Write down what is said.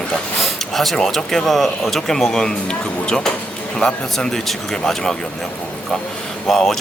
사실 어저께 먹은 그 뭐죠? 팔라펠 샌드위치, 그게 마지막이었네요. 보니까. 와, 어제.